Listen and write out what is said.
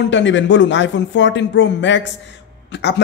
কোনটা নেবেন বলুন? IPhone 14 pro max আপনার।